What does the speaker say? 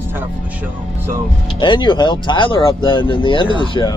Half of the show. So. And you held Tyler up then in the end of the show.